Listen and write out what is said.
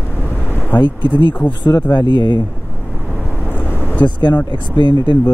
भाई कितनी खूबसूरत वैली है ये, just can not explain it in.